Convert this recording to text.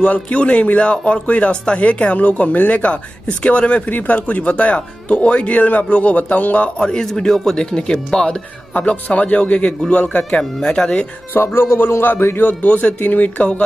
ग्लूवाल क्यों नहीं मिला और कोई रास्ता है क्या हम लोगों को मिलने का, इसके बारे में फ्री फायर कुछ बताया तो वही डिटेल में आप लोगों को बताऊंगा। और इस वीडियो को देखने के बाद आप लोग समझ जाओगे कि ग्लूवाल का क्या मैटर है। सो आप लोगों को बोलूंगा वीडियो 2 से 3 मिनट का होगा।